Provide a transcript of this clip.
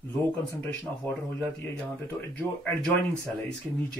Low concentration of water हो जाती है यहाँ पे, तो जो एडजॉइनिंग सेल है इसके नीचे।